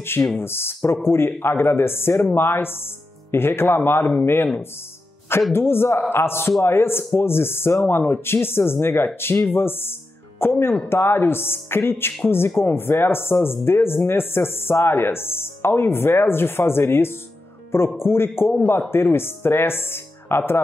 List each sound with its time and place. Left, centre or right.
0.0 s speech: left
5.5 s speech: left